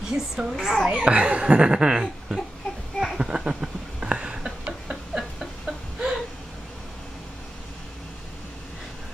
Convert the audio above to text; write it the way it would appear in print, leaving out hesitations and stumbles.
He's so excited.